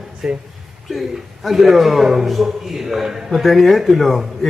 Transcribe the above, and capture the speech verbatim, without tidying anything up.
Sí. Sí, antes lo, no tenía esto y lo...